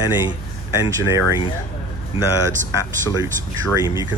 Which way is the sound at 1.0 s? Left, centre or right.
Centre.